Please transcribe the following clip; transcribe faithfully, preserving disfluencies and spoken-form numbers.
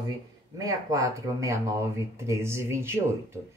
seis quatro seis nove, três vinte e oito.